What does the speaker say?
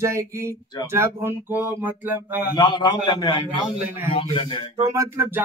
जाएगी जब उनको मतलब आराम लेने आएंगे। आराम लेने आएंगे। तो मतलब।